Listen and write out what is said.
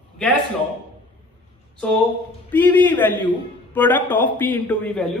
Gas law. So PV value, product of P into V value.